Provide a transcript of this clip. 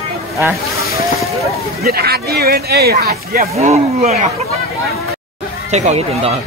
啊！一下子遠，哎，下死啊，不啊！這個一點到。